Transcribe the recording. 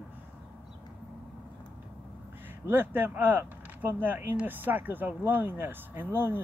Lift them up from their inner cycles of loneliness and loneliness.